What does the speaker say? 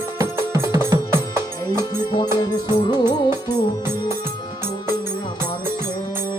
এই জীবনের শুরু তুমি, তুমি আমার শেষ।